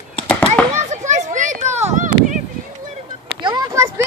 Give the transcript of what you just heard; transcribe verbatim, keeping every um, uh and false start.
Hey, who wants to play speedball? You want to play speedball?